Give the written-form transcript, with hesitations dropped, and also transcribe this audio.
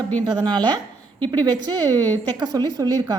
அப்படின்றதுனால இப்படி வச்சு தைக்க சொல்லியிருக்காங்க.